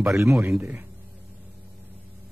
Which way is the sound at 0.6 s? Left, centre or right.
Right.